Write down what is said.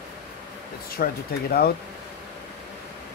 Let's try to take it out.